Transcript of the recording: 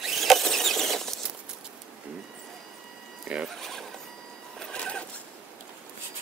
Yep.